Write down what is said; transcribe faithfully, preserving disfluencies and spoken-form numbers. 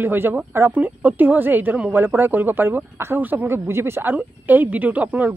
হৈ যাব আৰু আপুনি অতি সহজে এইদৰে মোবাইলৰ পৰাই কৰিব পাৰিব। আশা কৰিছোঁ আপোনালোকে বুজি পাইছে আৰু এই ভিডিঅ'টো আপোনাৰ।